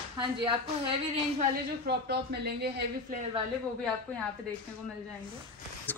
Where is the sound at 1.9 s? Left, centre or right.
Right.